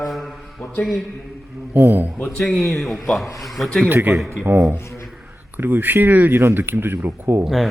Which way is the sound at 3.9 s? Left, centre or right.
Right.